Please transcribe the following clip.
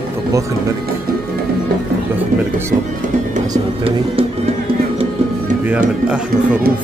طباخ الملك، طباخ الملك الصاد حسن الثاني، اللي بيعمل أحلى خروف.